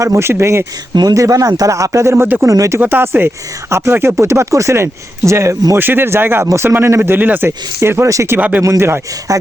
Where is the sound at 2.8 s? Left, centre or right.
Right.